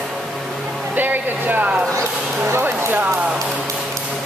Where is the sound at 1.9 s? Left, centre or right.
Right.